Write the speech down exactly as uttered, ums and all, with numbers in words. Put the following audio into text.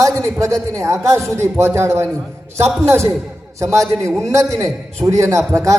સમાજની પ્રગતિને આકાશ સુધી પહોંચાડવાની સ્વપ્ન છે. સમાજની ઉન્નતિને સૂર્યના પ્રકાશ.